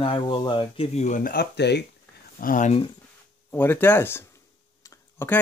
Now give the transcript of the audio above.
I will give you an update on what it does. Okay.